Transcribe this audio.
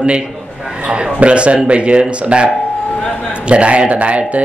នេះ ប្រសិនបើយើងស្ដាប់ដដែលដដែលទៅ។